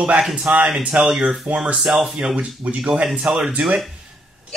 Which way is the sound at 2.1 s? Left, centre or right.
Right.